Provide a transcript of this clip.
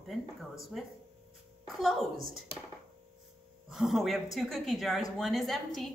Open goes with closed. We have two cookie jars. One is empty.